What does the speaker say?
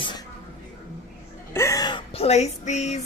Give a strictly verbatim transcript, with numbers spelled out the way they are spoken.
Place these.